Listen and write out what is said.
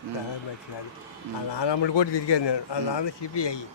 చాలా మంచి కాదు. ఆ నాన్నమ్మడి కూడా తిరిగాను నేను. ఆ నాన్న సిపిఐ.